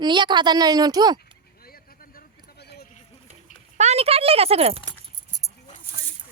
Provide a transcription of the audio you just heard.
एका हाताने नळी नेऊन ठेवू. पाणी काढलंय का सगळं?